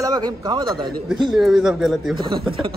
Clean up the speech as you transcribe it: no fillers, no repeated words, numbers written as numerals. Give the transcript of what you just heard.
अलावा कहीं कहाँ बताता है? दिल्ली में भी सब गलत ही बताता है।